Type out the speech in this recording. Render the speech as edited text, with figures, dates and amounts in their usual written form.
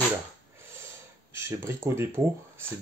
Là, chez Brico Dépôt, c'est